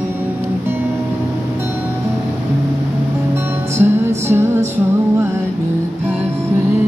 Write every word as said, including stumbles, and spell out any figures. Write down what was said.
在车窗外面徘徊。